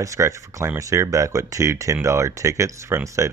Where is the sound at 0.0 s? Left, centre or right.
Right.